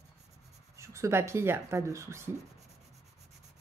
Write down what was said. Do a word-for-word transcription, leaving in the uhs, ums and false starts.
Sur ce papier, il n'y a pas de souci.